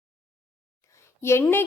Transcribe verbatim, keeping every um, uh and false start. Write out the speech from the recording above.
ಎಣ್ಣೆ.